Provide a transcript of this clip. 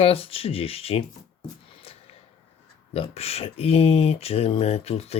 Raz 30. Dobrze. I czy my tutaj